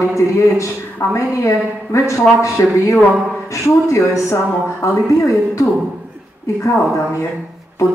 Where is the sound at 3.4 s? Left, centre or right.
Left.